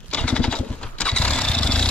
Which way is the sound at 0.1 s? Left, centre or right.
Left.